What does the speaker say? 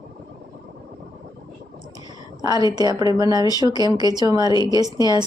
આ રીતે આપણે બનાવીશું, કેમ કે જો મારી ગેસની આ